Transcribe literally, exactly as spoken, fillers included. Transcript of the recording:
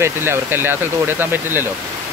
പറ്റില്ല, അവർക്ക് എല്ലാ സ്ഥലത്തും ഓടിയെത്താൻ പറ്റില്ലല്ലോ.